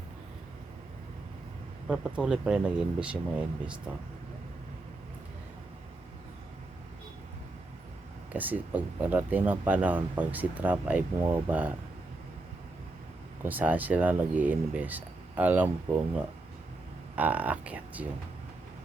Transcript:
Pero patuloy pa rin nag-invest yung mga investor. Kasi pag parating ng panahon, pag si Trump ay bumaba, kung saan sila nag-i-invest, alam ko nga aakyat yun.